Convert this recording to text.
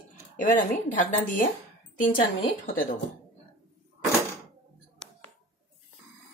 এবার আমি ঢাকনা দিয়ে 3-4 মিনিট হতে দেবো।